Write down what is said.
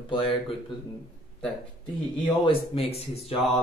Player, good, like he always makes his job.